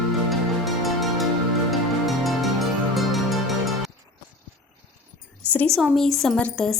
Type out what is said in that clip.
Shri Swami Samarth.